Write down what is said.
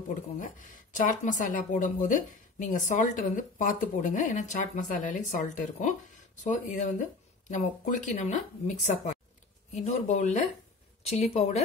போட்டுக்கோங்க. சாட் மசாலா போடும்போது நீங்கள் சால்ட் வந்து பார்த்து போடுங்க, ஏன்னா சாட் மசாலாலேயும் சால்ட் இருக்கும். ஸோ இதை வந்து நம்ம குலுக்கினோம்னா மிக்ஸ் அப் ஆகும். இன்னொரு பவுலில் சில்லி பவுடர்.